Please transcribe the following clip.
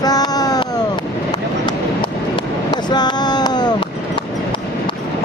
Islam. Islam.